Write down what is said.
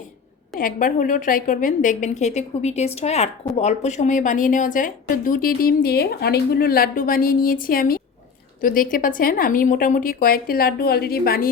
একবার হলেও ট্রাই করবেন, দেখবেন খেতে খুবই টেস্ট হয় আর খুব অল্প সময়ে বানিয়ে নেওয়া যায়। তো দুটি ডিম দিয়ে অনেকগুলো লাড্ডু বানিয়ে নিয়েছি আমি। তো দেখতে পাচ্ছেন আমি মোটামুটি কয়েকটি লাড্ডু অলরেডি বানিয়ে